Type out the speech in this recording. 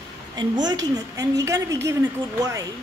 And working it, and you're going to be given a good wage.